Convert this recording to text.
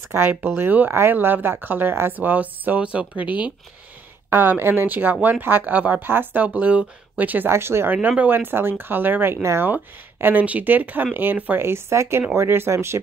Sky blue. I love that color as well. So, so pretty. And then she got one pack of our pastel blue, which is actually our #1 selling color right now. And then she did come in for a second order, so I'm shipping